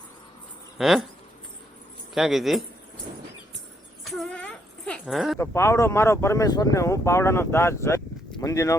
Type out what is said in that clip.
હે, ક્યાં ગઈ હતી? હે, તો પાવડો મારો પરમેશ્વરને હું પાવડાનો દાસ. જય મંદિરનો.